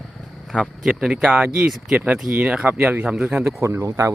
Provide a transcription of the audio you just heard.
ครับ7:27 นาทีนะครับญาติธรรมทุกท่านทุกคนหลวงตา